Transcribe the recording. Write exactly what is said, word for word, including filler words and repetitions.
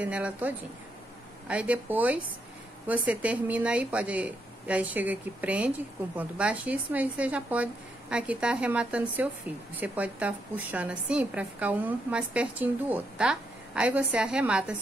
Nela todinha. Aí, depois, você termina aí, pode... Aí, chega aqui, prende com ponto baixíssimo, aí você já pode aqui tá arrematando seu fio. Você pode tá puxando assim pra ficar um mais pertinho do outro, tá? Aí, você arremata.